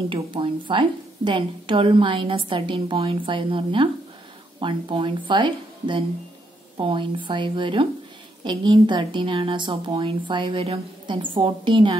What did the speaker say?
2.5. Then 12 minus 13.5 എന്ന് പറഞ്ഞാൽ 1.5, then 0.5 വരും. എഗെയിൻ 13 ആണ്, സോ 0.5 വരും. Then 14.